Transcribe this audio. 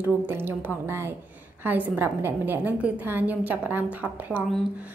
រួមទាំងខ្ញុំផងដែរ។ ហើយសម្រាប់ម្នាក់ម្នាក់ហ្នឹង គឺថាខ្ញុំចាប់ផ្ដើមថតប្លង់។